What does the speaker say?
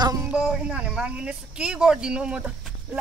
आम्बो, यिनीहरूले मागिने के गरिदिनु म त।